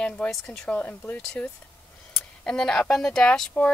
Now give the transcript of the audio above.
And voice control and Bluetooth. And then up on the dashboard,